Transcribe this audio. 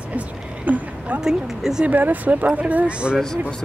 I think, is he better flip off of this? What's